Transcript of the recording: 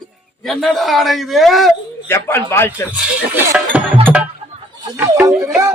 என்னடா ஆடை இது? Japan Pulsar. என்ன பாக்குற?